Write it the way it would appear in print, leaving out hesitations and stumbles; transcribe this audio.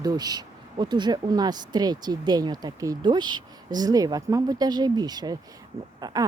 Дощ. От уже у нас третій день отакий дощ, злива, мабуть, навіть більше. А.